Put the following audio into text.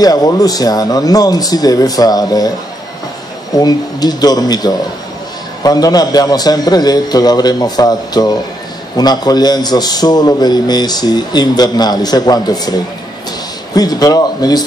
Via Volusiano non si deve fare il dormitorio, quando noi abbiamo sempre detto che avremmo fatto un'accoglienza solo per i mesi invernali, cioè quando è freddo. Qui però mi